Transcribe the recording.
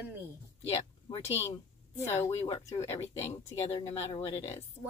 Me. Yep, we're team. Yeah. So we work through everything together no matter what it is.